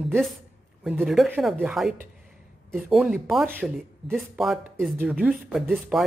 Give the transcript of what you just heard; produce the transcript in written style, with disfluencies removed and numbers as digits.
When the reduction of the height is only partially, this part is reduced, but this part